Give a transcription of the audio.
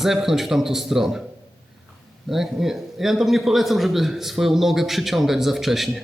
Zepchnąć w tamtą stronę. Tak? Nie, ja tam nie polecam, żeby swoją nogę przyciągać za wcześnie.